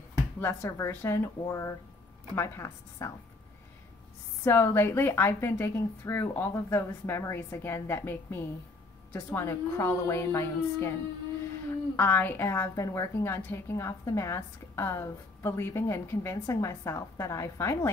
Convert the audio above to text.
Lesser version or my past self. So lately I've been digging through all of those memories again that make me just want to crawl away in my own skin. I have been working on taking off the mask of believing and convincing myself that I finally